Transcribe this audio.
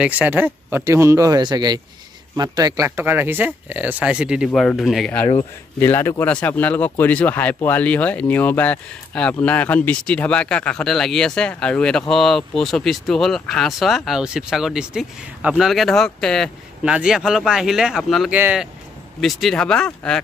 Back side হয়, অতি সুন্দৰ হৈ আছে গাড়ী। মাত্ৰ 1 লাখ টকা ৰাখিছে, চাই চিতি দিব আৰু ধুনীয়াকৈ। আৰু ডিলাৰটো ক'ত আছে আপোনালোকক কৈ দিছোঁ, হাই পোৱালি হয়, নিয়ৰ বাই আপোনাৰ এখন বৃষ্টি ধাবা কাষতে লাগি আছে। আৰু এডোখৰ প'ষ্ট অফিচটো হ'ল হাঁহচোৱা আৰু শিৱসাগৰ ডিষ্ট্ৰিক্ট। আপোনালোকে ধৰক নাজিৰা ফালৰ পৰা আহিলে আপোনালোকে বৃষ্টি ধাবা।